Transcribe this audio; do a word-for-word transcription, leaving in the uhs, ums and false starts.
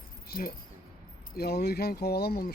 İşte yavruyken kovalanmamış.